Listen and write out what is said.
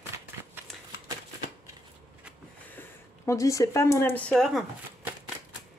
On dit c'est pas mon âme sœur.